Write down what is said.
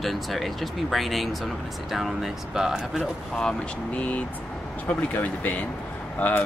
So it's just been raining, so I'm not going to sit down on this, but I have a little palm which needs to probably go in the bin.